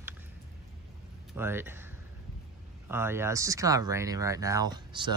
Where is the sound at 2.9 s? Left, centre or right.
Centre.